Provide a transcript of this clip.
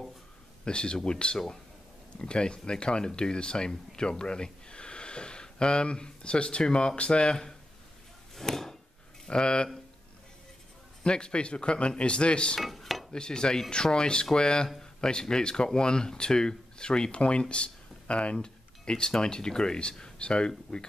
This is a wood saw. Okay, they kind of do the same job really. So there's two marks there. Next piece of equipment is this. This is a tri-square. Basically it's got 1, 2, 3 points and it's 90 degrees. So we